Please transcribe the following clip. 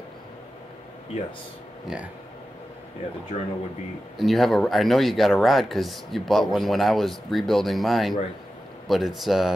Yes. Yeah. Yeah, the journal would be. And you have a. I know you got a rod because you bought one when I was rebuilding mine. Right. But it's.